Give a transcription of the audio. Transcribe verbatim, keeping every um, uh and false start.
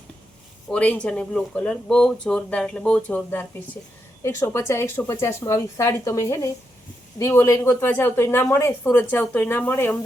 Orange અને blue colour બહુ જોરદાર એટલે બહુ જોરદાર પીસ છે. એકસો પચાસ, એકસો પચાસમાં આવી સાડી તમે હે ને દીવો લઈને ગોતવા જાવ તોય ના મળે, સુરત જાવ તોય ના મળે, અમદાવાદ.